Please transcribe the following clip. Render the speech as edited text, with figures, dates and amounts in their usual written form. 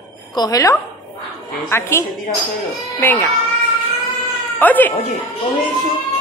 Cógelo. Aquí. Se tira al suelo. Venga. Oye. Oye, coge eso.